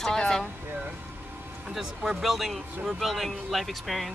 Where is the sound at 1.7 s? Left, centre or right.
Centre.